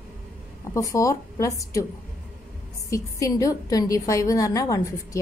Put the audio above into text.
അപ്പോൾ 4 + 2 6 into 25 എന്ന് പറഞ്ഞാൽ 150.